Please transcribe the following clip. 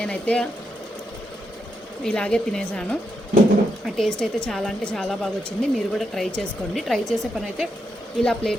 నేనైతే ఇలాగే తినేసాను. ఆ టేస్ట్ అయితే చాలా అంటే చాలా బాగా వచ్చింది. మీరు కూడా ట్రై చేసుకోండి. ట్రై చేసే పని అయితే ఇలా ప్లేట్.